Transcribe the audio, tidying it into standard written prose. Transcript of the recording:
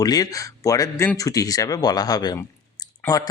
হোলির পরের দিন ছুটি হিসাবে বলা হবে। অর্থাৎ।